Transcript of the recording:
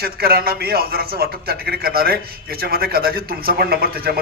शेतकऱ्यांना मी अवजाराचं वाटप त्या ठिकाणी करणार आहे. याच्यामध्ये कदाचित तुमचा पण नंबर त्याच्यामध्ये.